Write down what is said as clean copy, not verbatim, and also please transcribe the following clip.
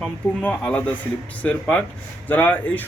সম্পূর্ণ আলাদা স্লিভসের পার্ট। যারা এই